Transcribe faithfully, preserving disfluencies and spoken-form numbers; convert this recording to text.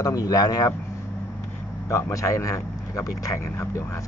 ต้องมีอยู่แล้วนะครับ ก็มาใช้นะฮะแล้วก็ปิดแข่งกันครับ เดี๋ยวหา